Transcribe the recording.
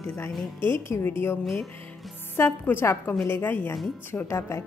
Designing एक ही video में सब कुछ आपको मिलेगा, यानी छोटा पैक।